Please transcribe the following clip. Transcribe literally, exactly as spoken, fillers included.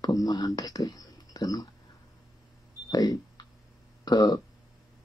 ប្រមាណទេទៅទៅនោះហើយក៏។